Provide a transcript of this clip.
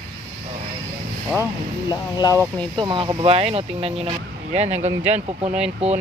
Oh, ang lawak nito mga kababayan, no? Tingnan niyo naman. Ayan, hanggang dyan pupunuin po.